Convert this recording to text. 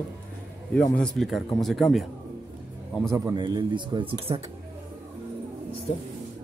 Y vamos a explicar cómo se cambia. Vamos a ponerle el disco del zigzag. ¿Listo?